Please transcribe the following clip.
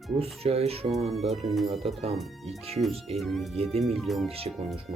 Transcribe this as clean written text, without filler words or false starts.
Rusçayı şu anda dünyada tam 257 milyon kişi konuşmaktadır.